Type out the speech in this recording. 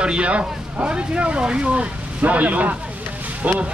你哦。啊，你今仔有落雨无？落雨有。有。